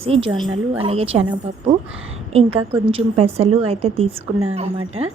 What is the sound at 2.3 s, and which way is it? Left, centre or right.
A woman's voice, right.